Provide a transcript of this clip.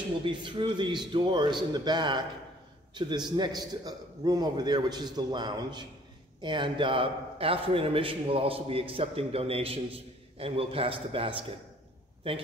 Will be through these doors in the back to this next room over there, which is the lounge. And after intermission, we'll also be accepting donations and we'll pass the basket. Thank you.